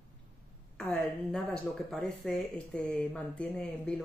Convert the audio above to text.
Nada es lo que parece, mantiene en vilo.